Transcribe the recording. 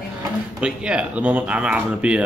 But yeah, at the moment I'm having a beer.